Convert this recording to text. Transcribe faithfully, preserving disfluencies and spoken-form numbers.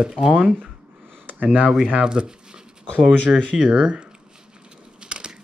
On, and now we have the closure here.